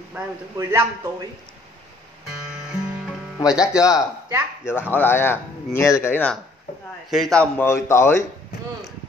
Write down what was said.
30 tuổi, 15 tuổi. Mày chắc chưa? Chắc. Giờ tao hỏi lại nha, nghe cho kỹ nè. Rồi. Khi tao 10 tuổi. Ừ.